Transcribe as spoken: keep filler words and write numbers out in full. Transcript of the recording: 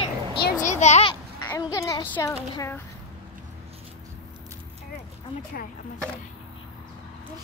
You do that. I'm gonna show him how. Alright, I'm gonna try. I'm gonna try.